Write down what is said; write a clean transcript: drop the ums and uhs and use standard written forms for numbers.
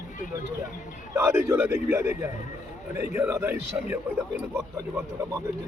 চলে আয়, তাড়াতাড়ি চলে দেখবি, আর দেখে আয়। আর এইখানে রাধাইয়ের সঙ্গে ওই দেখো এখানে গর্ত আছে, গর্তটা বাঁধের।